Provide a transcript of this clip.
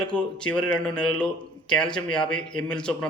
చివరి 2 నెలల్లో calcium 50 ml చొప్పున.